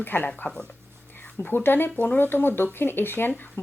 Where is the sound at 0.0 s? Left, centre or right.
Left.